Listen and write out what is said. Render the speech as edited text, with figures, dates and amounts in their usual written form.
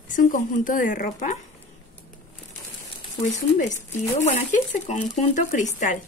Es un conjunto de ropa. O es un vestido. Bueno, aquí dice conjunto cristal.